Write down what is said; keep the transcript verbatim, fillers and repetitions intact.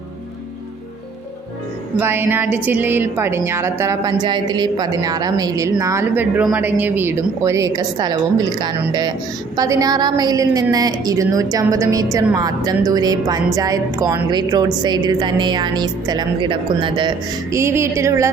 വയനാട് ജില്ലയിൽ പടിഞ്ഞാറത്തറ പഞ്ചായത്തിലെ പതിനാറാം മൈലിൽ നാല് ബെഡ്റൂം അടങ്ങിയ വീടും ഒരേക്കർ സ്ഥലവും വിൽക്കാനുണ്ട്. പതിനാറാം മൈലിൽ നിന്ന് ഇരുന്നൂറ്റമ്പത് മീറ്റർ മാത്രം ദൂരെ പഞ്ചായത്ത് കോൺക്രീറ്റ് റോഡ് സൈഡിൽ തന്നെയാണ് ഈ സ്ഥലം കിടക്കുന്നത്. ഈ വീട്ടിലുള്ള.